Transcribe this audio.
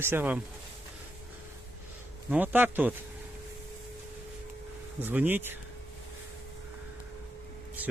Вам. Ну, отак тут. Дзвоніть.